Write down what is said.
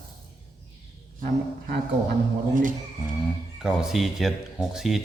59 หันหัวลงดิ 947 64